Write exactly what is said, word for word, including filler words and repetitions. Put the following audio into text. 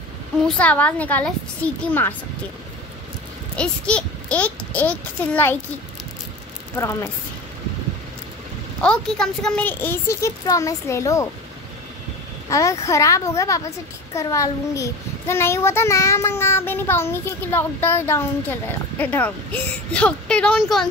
मुंह से आवाज़ निकाले सीटी मार सकती हूँ। इसकी एक एक सिलाई की प्रॉमिस। ओके, कम से कम मेरी एसी की प्रॉमिस ले लो। अगर ख़राब हो गया पापा से ठीक करवा लूँगी, तो नहीं हुआ तो नया मंगा भी नहीं पाऊंगी क्योंकि लॉकडाउन चल रहा है। लॉकडाउन लॉकडाउन कौन।